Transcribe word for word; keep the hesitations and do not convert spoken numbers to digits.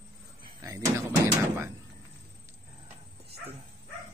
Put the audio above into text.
Nah, hindi na ako mahirapan. Testing.